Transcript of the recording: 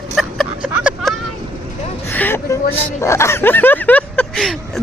कुछ बोलना नहीं।